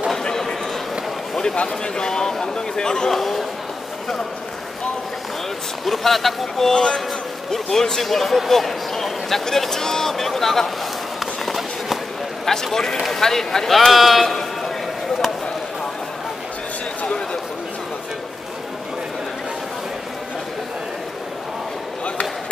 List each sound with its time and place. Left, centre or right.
0.2 s a sound: centre
1.6 s a man's voice: centre
3.1 s a man's voice: centre
5.9 s a man's voice: centre
11.4 s run: centre
12.4 s a man's voice: centre
17.0 s a sound: left